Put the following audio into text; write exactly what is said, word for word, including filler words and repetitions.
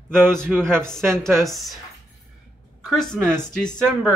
Those who have sent us Christmas, December.